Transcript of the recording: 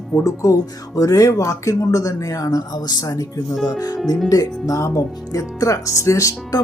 ഒടുക്കവും ഒരേ വാക്യം കൊണ്ട് തന്നെയാണ് അവസാനിക്കുന്നത്. നിന്റെ നാമം എത്ര ശ്രേഷ്ഠ.